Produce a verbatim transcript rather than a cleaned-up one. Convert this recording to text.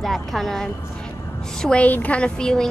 That kind of suede kind of feeling.